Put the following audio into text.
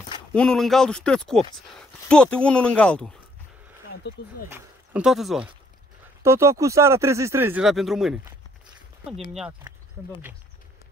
Unul lângă altul și toți copți. Tot e unul lângă altul. Da, în toată ziua. În toată ziua. Tot acum seara trebuie să-i strângi deja pentru mâine. În dimineață, când dormesc.